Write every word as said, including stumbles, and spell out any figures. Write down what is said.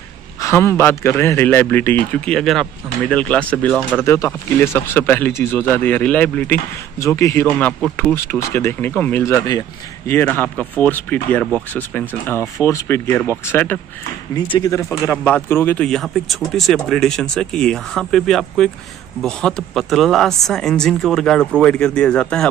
हम बात कर रहे हैं रिलायबिलिटी की, क्योंकि अगर आप मिडिल क्लास से बिलोंग करते हो तो आपके लिए सबसे पहली चीज़ हो जाती है रिलायबिलिटी, जो कि हीरो में आपको ठूस ठूस के देखने को मिल जाती है। ये रहा आपका four speed gear box suspension, four speed gear box setup. नीचे की तरफ अगर आप बात करोगे तो यहाँ पे एक छोटी सी अपग्रेडेशन है कि यहाँ पे भी आपको एक बहुत पतला सा engine cover guard provide कर दिया जाता है।